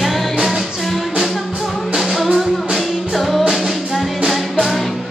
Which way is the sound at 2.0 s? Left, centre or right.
Centre.